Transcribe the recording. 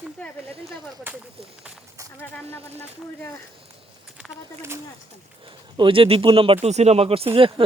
কিন্তু অ্যাভেলেবেল ব্যবহার করতে দিত। আমরা রান্না বান্না করে খাবার দাবার নিয়ে আসতাম। ওই যে দীপু নাম্বার 2 সিনেমা করছে যে।